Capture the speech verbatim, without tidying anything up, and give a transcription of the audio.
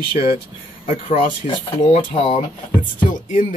T-shirt across his floor tom that's still in the